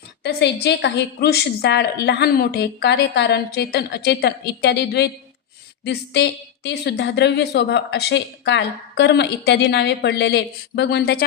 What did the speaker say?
तसेच जे काही कृश जाड लहान मोठे कार्यकारण चेतन अचेतन इत्यादी द्वैत दिसते ते सुद्धा द्रव्य स्वभाव असे काल कर्म इत्यादी नावे पडलेले भगवंताच्या.